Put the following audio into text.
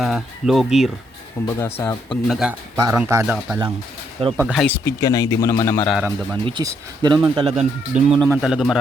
Low gear. Kumbaga sa pag nag-paarangkada ka pa lang. Pero pag high speed ka na, hindi mo naman na mararamdaman. Which is, ganoon man talaga, doon mo naman talaga.